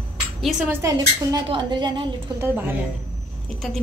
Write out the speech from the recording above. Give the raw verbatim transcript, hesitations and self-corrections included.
ये समझता है लिफ्ट खुलना है तो अंदर जाना है, लिफ्ट खुलता है तो बाहर जाना है। इतना।